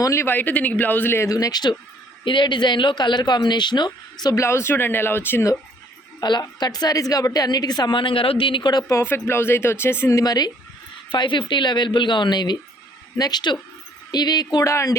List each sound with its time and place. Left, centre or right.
0.0 s speech: left
0.3 s a woman's voice: left
1.3 s speech: left
2.3 s speech: left
4.4 s speech: left
6.1 s a woman's voice: left
8.7 s speech: left
9.0 s speech: left
10.2 s a woman's voice: left
11.2 s speech: left
13.1 s speech: left
14.1 s speech: left
14.6 s speech: left